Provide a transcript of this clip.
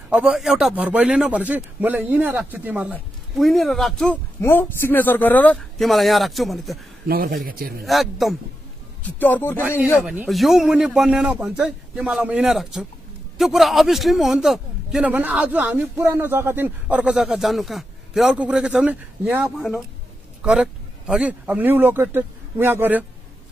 अब एउटा भर भइलेन भने चाहिँ मैले यहीँ राख्छु तिमीहरूलाई, उहीँनिर राख्छु, म सिग्नेचर गरेर तिमीहरूलाई यहाँ राख्छु भने त्यो नगरपालिका चेयरम्यान। एकदम। त्यो अर्को यो मुनि बन्नेन भने चाहिँ तिमीहरूलाई म यहीँ राख्छु। त्यो कुरा अभियसली म हो नि त, किनभने आज हामी पुरानो जग्गादेखि अर्को जग्गा जानु कहाँ? फेरि अर्को कुरा के छ भने यहाँ भएन करेक्ट अघि अब न्यू लोकेटेड यहाँ गऱ्यो।